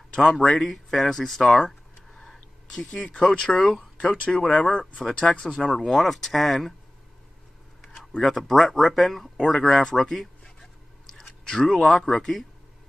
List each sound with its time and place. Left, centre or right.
0.1 s speech: centre
1.6 s a sound: centre
2.9 s speech: centre
5.8 s speech: centre
8.2 s a man's voice: centre